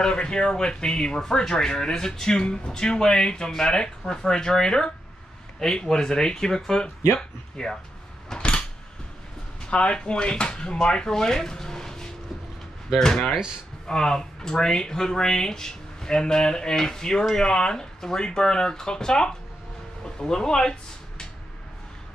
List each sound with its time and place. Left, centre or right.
0.0 s speech: left
8.4 s cupboard open or close: left
9.7 s speech: left